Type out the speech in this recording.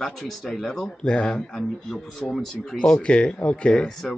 Batteries stay level and your performance increases. So.